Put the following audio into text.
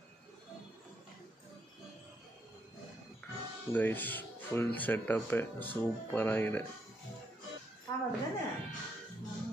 Guys, full ಸೆಟಪ್ಪೇ ಸೂಪರಾಗಿದೆ.